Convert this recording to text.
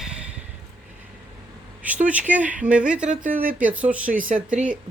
Штучки ми витратили 563.